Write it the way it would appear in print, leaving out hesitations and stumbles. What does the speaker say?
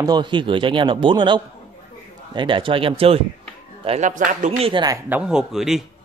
Thôi, khi gửi cho anh em là 4 con ốc. Đấy, để cho anh em chơi. Đấy, lắp ráp đúng như thế này, đóng hộp gửi đi.